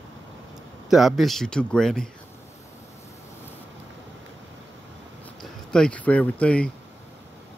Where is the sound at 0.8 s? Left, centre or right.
Centre.